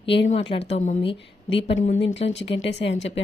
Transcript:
ఏం మాట్లాడతావు మమ్మీ, దీపని ముందు ఇంట్లో నుంచి గెంటేసాయని చెప్పి.